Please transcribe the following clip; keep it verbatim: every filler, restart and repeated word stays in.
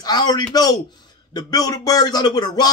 I already know the Bilderbergs out there with a.